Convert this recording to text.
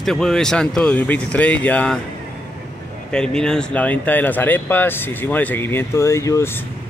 Este Jueves Santo 2023 ya terminan la venta de las arepas, hicimos el seguimiento de ellos.